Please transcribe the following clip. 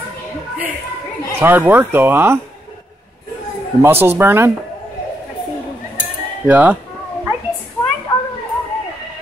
It's hard work though, huh? Your muscles burning? Yeah? I just climbed all the way up there.